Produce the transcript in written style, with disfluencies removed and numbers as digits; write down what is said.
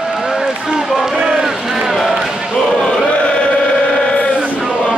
Super.